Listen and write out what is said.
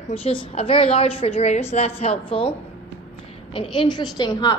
which is a very large refrigerator, so that's helpful. An interesting hot